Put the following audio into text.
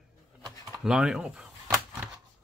Line it up.